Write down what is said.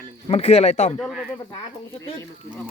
มันคืออะไรต้อม เป็นภาษาของสติ๊ก